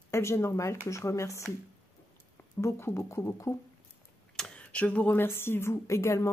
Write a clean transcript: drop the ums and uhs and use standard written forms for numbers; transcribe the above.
FG Normal, que je remercie beaucoup, beaucoup, beaucoup. Je vous remercie, vous également.